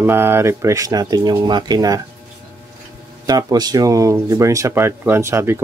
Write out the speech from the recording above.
Ma-refresh natin yung makina. Tapos yung, di ba yung sa part 1, sabi ko